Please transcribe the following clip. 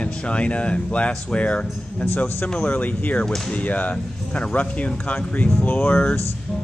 China and glassware. And so similarly here with the kind of rough-hewn concrete floors.